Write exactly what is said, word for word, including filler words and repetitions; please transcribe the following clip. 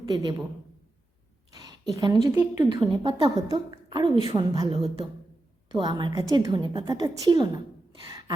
দেব। এখানে যদি একটু ধনে পাতা হতো, আরও ভীষণ ভালো হতো। তো আমার কাছে ধনে পাতাটা ছিল না।